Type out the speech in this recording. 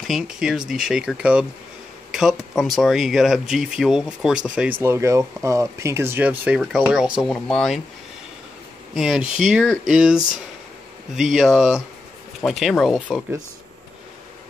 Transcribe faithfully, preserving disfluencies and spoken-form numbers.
Pink. Here's the Shaker Cub. Cup, I'm sorry, you gotta have G Fuel. Of course, the FaZe logo. Uh, pink is Jeb's favorite color, also one of mine. And here is the, uh, if my camera will focus.